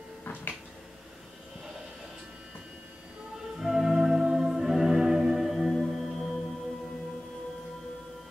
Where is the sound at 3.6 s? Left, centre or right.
Centre.